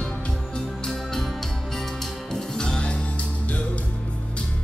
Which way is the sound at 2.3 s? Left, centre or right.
Centre.